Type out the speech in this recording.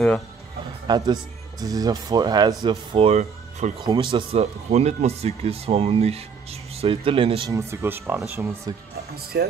Ja. Ah, das ist ja voll, das ist ja voll, voll komisch, dass da Honig Musik ist, warum nicht so italienische Musik oder spanische Musik. Hast du gehört?